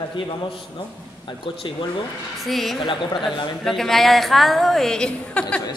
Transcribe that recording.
Aquí vamos, ¿no? Al coche y vuelvo. Sí. Hacer la compra tranquilamente. Lo que me haya dejado y... Eso es.